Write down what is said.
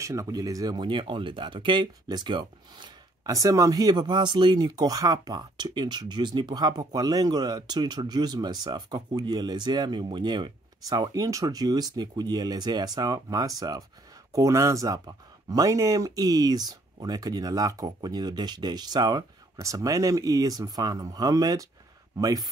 Na kujielezea mwenyewe, only that. Okay, let's go. Anasema I'm here purposely, niko hapa to introduce, nipo hapa kwa lengo la to introduce myself, kwa kujielezea mimi mwenyewe. Sawa, introduce ni kujielezea, sawa, myself. Kwa unaanza hapa, my name is, unaweka jina lako kwenye hizo dash dash, sawa. Unasema my name is, mfano Muhammad, my